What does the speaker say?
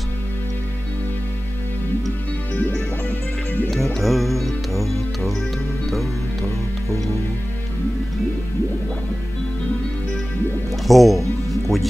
О,